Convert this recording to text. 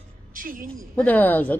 至于你们，我的热。